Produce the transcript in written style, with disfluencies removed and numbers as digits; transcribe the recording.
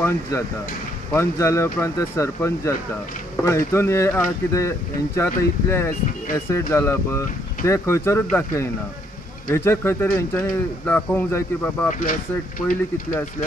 पंच जाता, पंच जाल्या उपरांत ते सरपंच जाता. पण हितून हे कितें हेंचे आतां इतले एसेट जाला पळय ते खंयसरूच दाखयना. हेचेर खंय तरी हेंच्यांनी दाखोवंक जाय की बाबा आपले एसेट पयलीं कितले आसले.